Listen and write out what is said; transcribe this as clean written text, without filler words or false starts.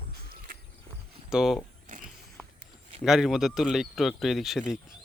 তো গাড়ির মধ্যে তুললে একটু একটু এদিক সেদিক।